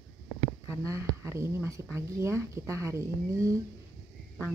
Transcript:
Karena hari ini masih pagi ya, kita hari ini.